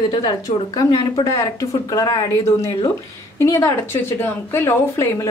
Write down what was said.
ചെയ്തിട്ട് തളിച്ചു കൊടുക്കാം. ഞാനിപ്പോൾ direct food colour add ചെയ്തു എന്നേ ഉള്ളൂ. ഇനി അത് അടച്ചു വെച്ചിട്ട് നമുക്ക് ലോ ഫ്ലെയിമിൽ